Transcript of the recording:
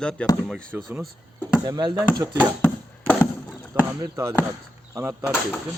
Tadilat yaptırmak istiyorsunuz. Temelden çatıya. Tamir, tadilat. Anahtar teslim.